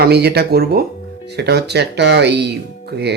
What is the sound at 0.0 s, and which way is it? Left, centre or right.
Speech, right.